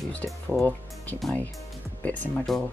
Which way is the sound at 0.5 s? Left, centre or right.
Centre.